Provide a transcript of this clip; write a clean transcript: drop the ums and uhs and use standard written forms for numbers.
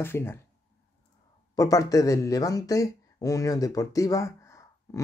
Final. Por parte del Levante, Unión Deportiva,